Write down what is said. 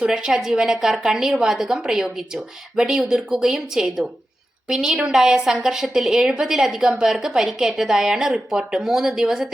സുരക്ഷാ ജീവനക്കാർ കണ്ണീർ വാതകം പ്രയോഗിച്ചു, വെടിയുതിർക്കുകയും ചെയ്തു. പിന്നീടുണ്ടായ സംഘർഷത്തിൽ 70-ലധികം പേർക്ക് പരിക്കേറ്റതായാണ് റിപ്പോർട്ട്. 3 ദിവസത്തെ.